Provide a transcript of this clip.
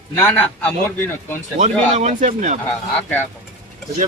ના ના, આ મોરબીનો જ કોન્સેપ્ટ. મોરબીનો કોન્સેપ્ટ ને આપણે? હા, આખે આખો. પછી.